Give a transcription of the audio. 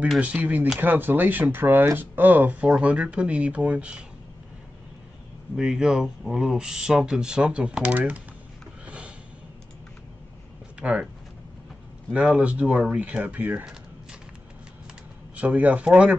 Be receiving the consolation prize of 400 Panini points. There you go. A little something something for you. All right. Now let's do our recap here. So we got 400